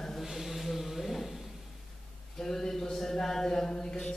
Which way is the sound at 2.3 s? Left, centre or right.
Centre.